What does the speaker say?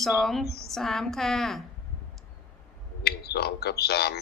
2 3 ค่ะ วิ่ง 2 กับ 3